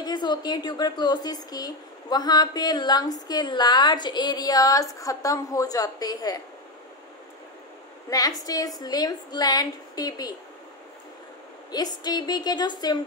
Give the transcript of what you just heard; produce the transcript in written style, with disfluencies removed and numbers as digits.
होती हैं ट्यूबरक्लोसिस की, वहां पे लंग्स के लार्ज एरियाज खत्म हो जाते हैं। Next is lymph gland TB. इस टीबी के जो